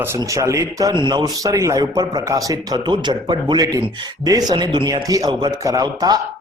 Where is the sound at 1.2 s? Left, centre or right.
Right.